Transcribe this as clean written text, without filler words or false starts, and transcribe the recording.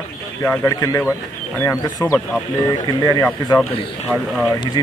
त्या गडकिल्लेवर आणि आमच्यासोबत आपले किल्ले आणि आपली जबाबदारी ही जी.